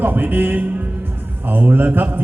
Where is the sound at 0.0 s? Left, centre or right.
Right.